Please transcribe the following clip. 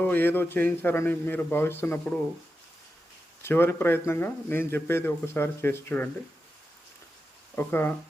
ఏదో చేయించారని మీరు భావిస్తున్నప్పుడు చివరి ప్రయత్నంగా నేను చెప్పేది ఒకసారి చేసి చూడండి. ఒక